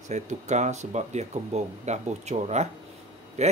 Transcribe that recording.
Saya tukar sebab dia kembung, dah bocor ah.